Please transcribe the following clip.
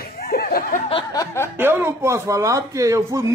Eu não posso falar porque eu fui.